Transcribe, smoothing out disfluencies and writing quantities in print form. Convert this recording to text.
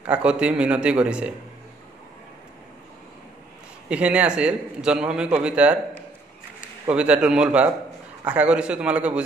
কাকতি মিনতি কৰিছে। এইখিনি আছিল জন্মভূমি কবিতাটোৰ মূল ভাৱ। আশা কৰিছোঁ তোমালোকে বুজি।